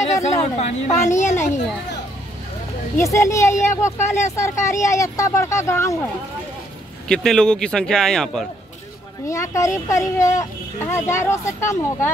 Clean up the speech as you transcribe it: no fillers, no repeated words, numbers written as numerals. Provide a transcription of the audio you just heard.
पानी नहीं है, इसीलिए ये एगो कल है सरकारी है, इतना बड़का गांव है। कितने लोगों की संख्या है यहाँ पर? यहाँ करीब करीब हजारों से कम होगा।